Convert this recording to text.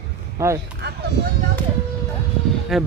हाय।